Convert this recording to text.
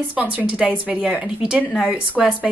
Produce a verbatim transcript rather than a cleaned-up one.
Sponsoring today's video, and if you didn't know, Squarespace